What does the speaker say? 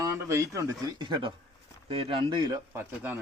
Wait ഉണ്ട് ഇച്ചിരി കേട്ടോ. 2 കിലോ പച്ചച്ചാണകം.